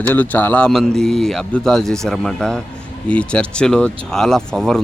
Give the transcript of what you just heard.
ప్రజలు చాలామంది అద్భుతాలు చేశారన్నమాట. ఈ చర్చిలో చాలా పవర్.